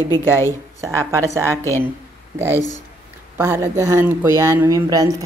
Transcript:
Ibigay para sa akin, guys. Pahalagahan ko yan. Remembrance.